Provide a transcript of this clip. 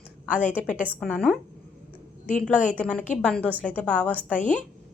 అదైతే పెట్టేసుకున్నాను. దీంట్లో అయితే మనకి బన్ దోశలు అయితే బాగా వస్తాయి.